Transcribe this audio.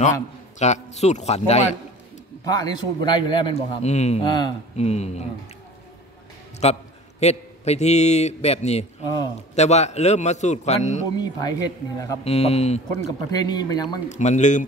เนาะ ครับ ก็สูตรขวัญได้ เพราะว่าพระนี่สูตรบ่ได้อยู่แล้วแม่นบ่ครับ กับเฮ็ดพิธีแบบนี้ แต่ว่าเริ่มมาสูตรขวัญ มันบ่มีไผเฮ็ดนี่แหละครับ คนกับประเพณีมันยังมัน มันลืม